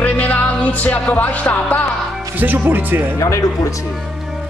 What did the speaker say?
Kriminálníci jako váš táta? Ty jsi u policie? Já nejdu policii.